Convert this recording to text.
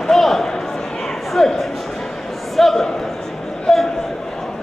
5, 6, 7, 8.